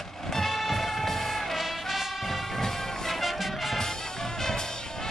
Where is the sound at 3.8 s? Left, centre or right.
Centre.